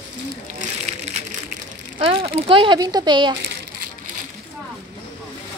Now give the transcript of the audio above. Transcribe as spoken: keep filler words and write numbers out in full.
啊，唔該，喺邊度俾啊？